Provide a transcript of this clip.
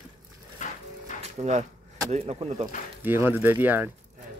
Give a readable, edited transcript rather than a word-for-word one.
ꯑꯗꯨꯝ ꯌꯥꯔꯦ꯫ ꯑꯗꯩ ꯅꯈꯨꯠꯅ ꯇꯧ꯫ ꯌꯦꯡꯉꯣ, ꯑꯗꯨꯗꯩꯗꯤ ꯌꯥꯔꯅꯤ꯫